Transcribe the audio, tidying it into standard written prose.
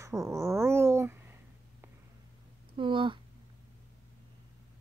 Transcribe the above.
Cruel.